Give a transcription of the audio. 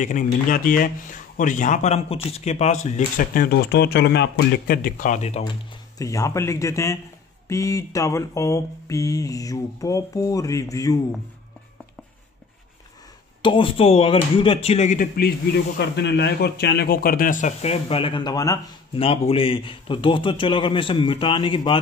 देखने को मिल जाती है। और यहाँ पर हम कुछ इसके पास लिख सकते हैं दोस्तों। चलो मैं आपको लिख कर दिखा देता हूँ। तो यहाँ पर लिख देते हैं POOPU, Popu review. दोस्तों अगर वीडियो अच्छी लगी तो प्लीज़ वीडियो को कर देना लाइक और चैनल को कर देना subscribe, bell icon दबाना ना भूलें। तो दोस्तों चलो अगर मैं इसे मिटाने की बात।